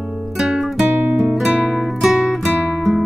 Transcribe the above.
(no speech)